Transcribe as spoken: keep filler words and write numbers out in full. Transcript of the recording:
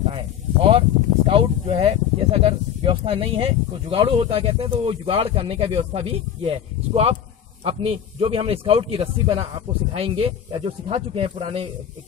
है। और स्काउट जो है, जैसा अगर व्यवस्था नहीं है तो जुगाड़ू होता है कहते हैं, तो वो जुगाड़ करने का व्यवस्था भी ये है। इसको आप अपनी जो भी हमने स्काउट की रस्सी बना आपको सिखाएंगे या जो सिखा चुके हैं पुराने।